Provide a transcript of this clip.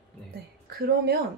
네. 네. 그러면